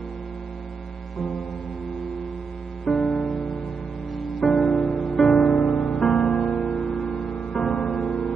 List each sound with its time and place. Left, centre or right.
2.8 s music: centre
5.5 s music: centre
5.9 s music: centre